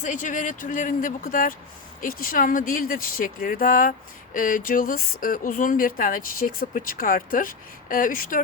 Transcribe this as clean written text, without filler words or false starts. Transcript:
Echeveria türlerinde bu kadar ihtişamlı değildir çiçekleri. Daha cılız, uzun bir tane çiçek sapı çıkartır. 3-4